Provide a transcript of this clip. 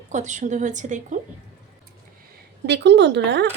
কত সুন্দর হয়েছে দেখুন। দেখুন বন্ধুরা,